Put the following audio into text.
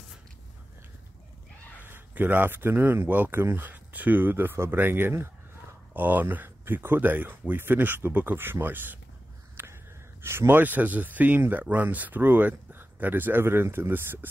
Good afternoon. Welcome to the Farbrengen on Pekudei. We finished the book of Shmos. Shmos has a theme that runs through it that is evident in this